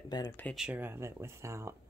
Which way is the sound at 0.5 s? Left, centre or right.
Centre.